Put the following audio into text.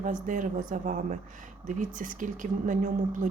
Вас дерево за вами. Дивіться, скільки на ньому плодів.